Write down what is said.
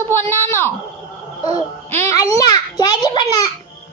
പൊന്നാന്നോ? അല്ല, ചേച്ചി പെണ്ണ്.